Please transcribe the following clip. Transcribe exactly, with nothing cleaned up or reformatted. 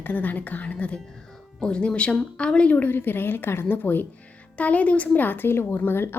കിടക്കുന്നതാണ് കാണുന്നത്. ഒരു നിമിഷം അവളിലൂടെ ഒരു വിറയൽ കടന്നുപോയി. തലേ ദിവസം രാത്രിയിലെ ഓർമ്മകൾ.